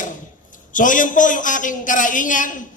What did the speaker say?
So yun po yung aking karaingan.